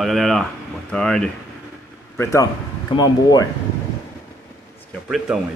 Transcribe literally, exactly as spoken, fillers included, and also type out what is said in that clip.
Galera, boa tarde. Pretão, come on, boy. Esse aqui é o Pretão aí.